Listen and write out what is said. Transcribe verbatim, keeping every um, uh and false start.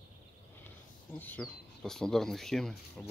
Ну, все по стандартной схеме.